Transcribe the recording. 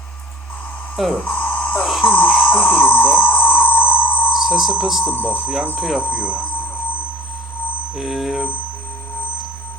Evet. Şimdi şu durumda sesi kıstım bak, yankı yapıyor.